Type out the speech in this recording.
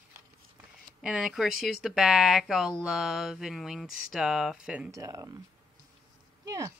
And then, of course, here's the back, all love and winged stuff, and, yeah.